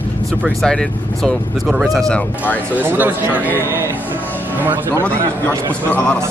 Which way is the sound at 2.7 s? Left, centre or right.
Right.